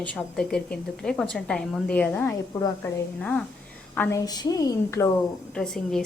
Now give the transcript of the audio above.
Shop దగ్గరికి ఎందుకులే, కొంచెం టైం ఉంది కదా, ఎప్పుడు అక్కడైనా అనేసి ఇంట్లో డ్రెస్సింగ్.